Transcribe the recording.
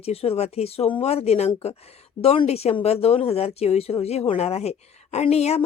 सुरुवात ही सोमवार दिनांक 2 डिसेंबर 2024 रोजी होणार आहे आणि या.